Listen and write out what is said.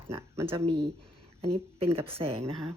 นะมันจะมีอันนี้เป็นกับแสงนะคะ